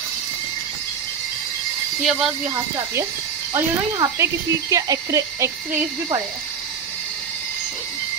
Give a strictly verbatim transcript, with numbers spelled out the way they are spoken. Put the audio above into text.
ये आवाज़ यहाँ से आती है। और you know यहाँ पे किसी के एक्सरेज भी पड़े हैं।